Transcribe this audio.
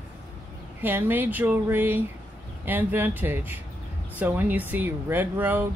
Handmade jewelry and vintage. So when you see Redroad